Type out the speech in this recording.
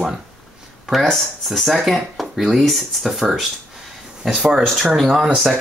One. Press, it's the second. Release, it's the first. As far as turning on the second